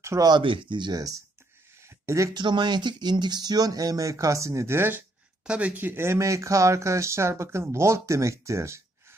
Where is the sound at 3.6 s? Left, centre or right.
Right.